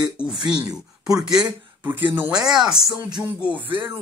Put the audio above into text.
O vinho. Por quê? Porque não é a ação de um governo.